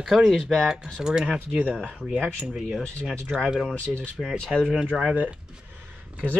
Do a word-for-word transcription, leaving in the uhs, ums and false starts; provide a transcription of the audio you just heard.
Cody is back, so we're gonna have to do the reaction videos. He's gonna have to drive it. I wanna see his experience. Heather's gonna drive it because.